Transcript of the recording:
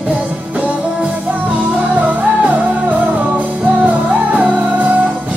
Never.